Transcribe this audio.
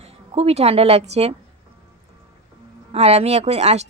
খুবই ঠান্ডা লাগছে। আর আমি এখন।